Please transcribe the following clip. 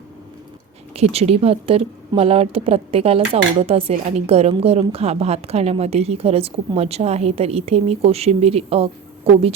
खिचडी भात तर मला वाटतं प्रत्येकालाच आवडत असेल आणि गरम गरम भात खाण्यामध्येही खरंच खूप मजा आहे. तर इथे मी कोशिंबीर, कोबी.